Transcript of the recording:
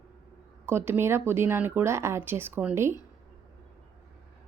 కొత్తిమీర, పుదీనాని కూడా యాడ్ చేసుకోండి.